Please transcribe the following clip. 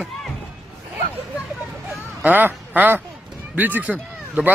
ہاں، ہاں، بیچ دوبارہ۔